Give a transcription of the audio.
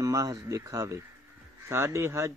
محض ݙکھاوے۔ ساݙے حج